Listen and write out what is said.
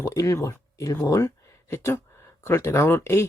1몰, 1몰 됐죠? 그럴 때 나오는 A.